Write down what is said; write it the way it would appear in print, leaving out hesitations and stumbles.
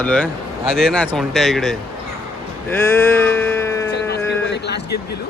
चालू आहे. हा दे ना सोंट्या इकडे. ए. एक लास्ट गेम गेलो.